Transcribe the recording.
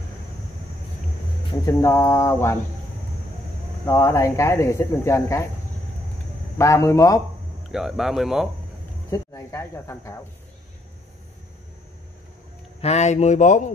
Em xin đo hoành. Đo ở đây một cái thì xích lên trên cái. 31. Rồi 31. Xích đây cái cho tham khảo. 24.